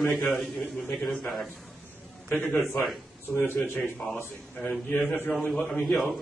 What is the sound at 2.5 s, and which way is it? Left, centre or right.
Speech, centre.